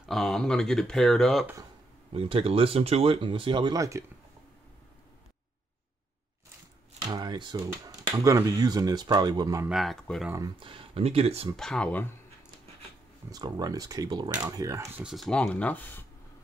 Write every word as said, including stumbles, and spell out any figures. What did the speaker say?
Uh, I'm gonna get it paired up. We can take a listen to it and we'll see how we like it. All right, so I'm gonna be using this probably with my Mac, but um, let me get it some power. Let's go run this cable around here since it's long enough.